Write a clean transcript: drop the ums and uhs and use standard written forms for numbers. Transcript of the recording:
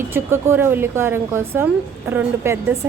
చుక్కకూర ఉల్లికారం కోసం రెండు పెద్ద